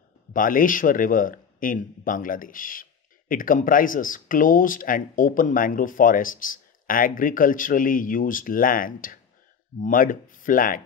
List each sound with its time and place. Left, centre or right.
0.3 s speech: left